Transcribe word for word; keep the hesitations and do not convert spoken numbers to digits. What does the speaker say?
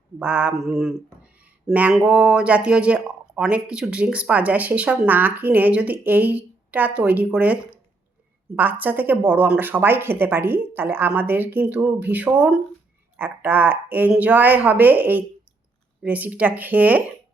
বা ম্যাঙ্গো জাতীয় যে অনেক কিছু ড্রিঙ্কস পাওয়া যায়, সেসব না কিনে যদি এইটা তৈরি করে বাচ্চা থেকে বড় আমরা সবাই খেতে পারি, তাহলে আমাদের কিন্তু ভীষণ একটা এনজয় হবে এই রেসিপিটা খেয়ে।